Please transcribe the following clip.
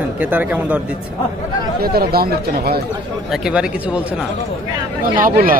ক্রেতারা কেমন দর দিচ্ছে? ক্রেতারা দাম দিচ্ছে না ভাই। একেবারে কিছু বলছে না? না বলা।